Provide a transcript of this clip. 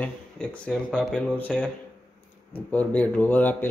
એક સેલ્ફ આપેલો છે, ઉપર બે ડ્રોવર આપેલા.